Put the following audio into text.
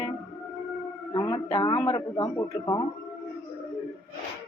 நம்ம தாமரைப்பூ தான் போட்டிருக்கோம்.